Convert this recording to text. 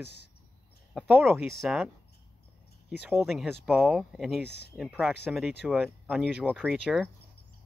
A photo he sent. He's holding his bow and he's in proximity to an unusual creature.